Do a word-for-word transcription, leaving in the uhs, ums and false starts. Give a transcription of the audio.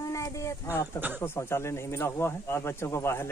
नहीं दिए। हाँ, अब तक हमको शौचालय नहीं मिला हुआ है और बच्चों को बाहर।